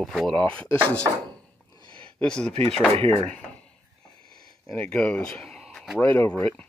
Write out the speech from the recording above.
We'll pull it off. This is the piece right here, and it goes right over it.